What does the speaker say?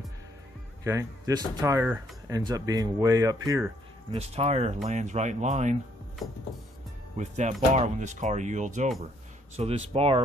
Okay, this tire ends up being way up here, and this tire lands right in line with that bar when this car yields over. So this bar